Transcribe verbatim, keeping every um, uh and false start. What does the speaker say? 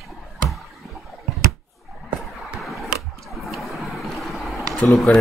चलो करें।